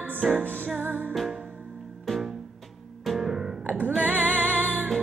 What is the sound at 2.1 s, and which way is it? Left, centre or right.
Music, centre.